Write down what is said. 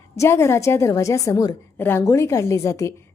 ज्या घराच्या दरवाजासमोर रांगोळी काढली जाते.